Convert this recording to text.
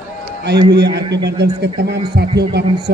आए हुए R K brothers के तमाम साथियों का हम।